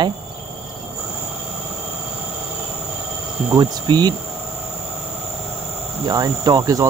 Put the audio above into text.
Good speed. Yeah, and torque is